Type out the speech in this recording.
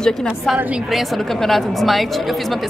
Aqui na sala de imprensa do campeonato de Smite, eu fiz uma pesquisa.